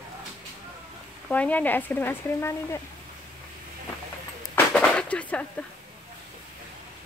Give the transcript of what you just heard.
Wah, ini ada es krim-es kriman nih, Dek. Aduh, jatuh.